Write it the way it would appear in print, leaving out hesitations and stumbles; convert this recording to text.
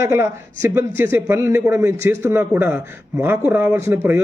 శాఖల సిబ్బంది చేసే పనులన్నీ కూడా మేము చేస్తున్నా కూడా మాకు రావాల్సిన ప్రయోజనం.